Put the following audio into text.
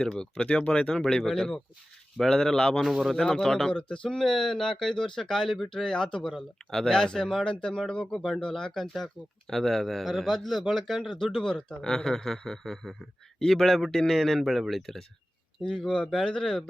ಇರ್ಬೇಕು, ಪ್ರತಿಯೊಬ್ಬ ರೈತನು ಬೆಳಿಬೇಕು. ಬೆಳಿಬೇಕು. ಬೆಳೆದ್ರೆ ಲಾಭನೂ ಬರುತ್ತೆ ನಮ್ಮ ತೋಟ. ಲಾಭನೂ ಬರುತ್ತೆ. ಸುಮ್ಮನೆ 4-5 ವರ್ಷ ಖಾಲಿ ಬಿಟ್ರೆ ಯಾತು ಬರಲ್ಲ. ಅದೇ. ಬ್ಯಾಸೆ ಮಾಡಂತೆ ಮಾಡ್ಬೇಕು, ಬಂಡವಾಳ ಹಾಕಂತೆ ಹಾಕ್ಬೇಕು. ಅದೇ ಅದೇ ಅದ್ರ ಬದಲು ಬಳಕಂಡ್ರೆ ದುಡ್ಡು ಬರುತ್ತೆ ಅದು. ಈ ಬೆಳೆ ಬಿಟ್ಟು ಇನ್ನೇ ಏನೇನು ಬೆಳೆ ಬೆಳಿತೀರಾ ಸರ್? ಈಗ ಬೆಳೆದ್ರೆ.